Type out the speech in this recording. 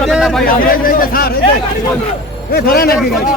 ধরেন।